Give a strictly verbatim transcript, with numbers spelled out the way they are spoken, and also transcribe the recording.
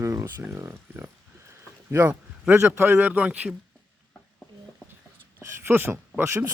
Olsun ya. Ya. Ya Recep Tayyip Erdoğan kim? Susun. Bak şimdi.